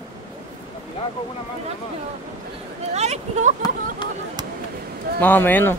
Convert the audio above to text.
Más o menos.